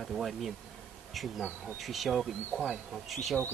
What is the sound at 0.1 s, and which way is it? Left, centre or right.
Speech, centre.